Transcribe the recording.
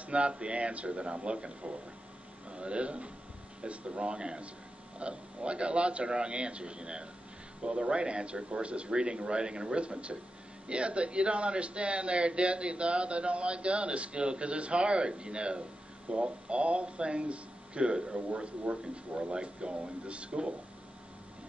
Not the answer that I'm looking for. Oh, it isn't? It's the wrong answer. Oh, well, I got lots of wrong answers, you know. Well, the right answer, of course, is reading, writing, and arithmetic. Yeah, but you don't understand there, Deputy Dodd. I don't like going to school because it's hard, you know. Well, all things good are worth working for, like going to school.